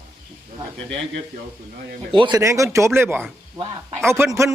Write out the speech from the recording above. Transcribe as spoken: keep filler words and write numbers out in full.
เราก็แสดงเขียวๆคุณเนาะยัง โอ้แสดงจนจบเลยบ่ ว่าไป เอาเพิ่นเพิ่น